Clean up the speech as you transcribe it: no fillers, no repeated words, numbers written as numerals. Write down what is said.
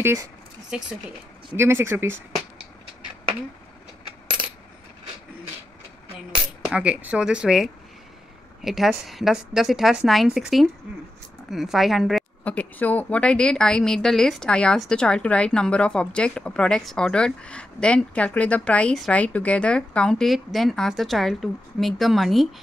It is 6 rupees. Give me 6 rupees. Okay, so this way it has, does it has 916? 500. Okay, so what I did, I made the list. I asked the child to write number of object or products ordered, then calculate the price, write together, count it, then ask the child to make the money.